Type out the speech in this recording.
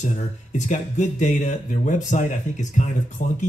Center. It's got good data. Their website, I think, is kind of clunky.